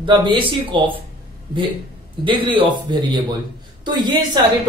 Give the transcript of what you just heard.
The basic of degree of variable. तो ये सारे।